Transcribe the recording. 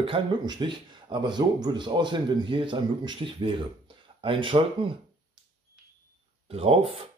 Kein Mückenstich, aber so würde es aussehen, wenn hier jetzt ein Mückenstich wäre. Einschalten, drauf.